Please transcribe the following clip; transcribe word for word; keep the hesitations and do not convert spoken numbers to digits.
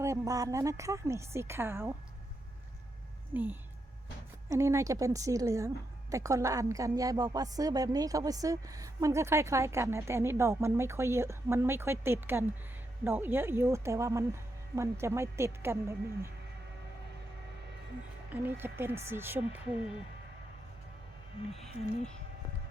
เริ่มบานแล้วนะคะ นี่สีขาว นี่ อันนี้น่าจะเป็นสีเหลือง แต่คนละอันกัน ยายบอกว่าซื้อแบบนี้เขาไปซื้อ มันก็คล้ายๆกันนะแต่อันนี้ดอกมันไม่ค่อยเยอะ มันไม่ค่อยติดกัน ดอกเยอะอยู่ แต่ว่ามันมันจะไม่ติดกันแบบนี้ อันนี้จะเป็นสีชมพู นี่อันนี้